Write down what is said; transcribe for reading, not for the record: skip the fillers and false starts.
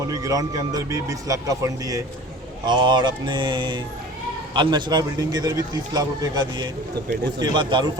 मौलवी ग्राउंड के अंदर भी 20 लाख का फंड दिए और अपने अल नशरा बिल्डिंग के इधर भी 30 लाख रुपए का दिए। उसके बाद दारू।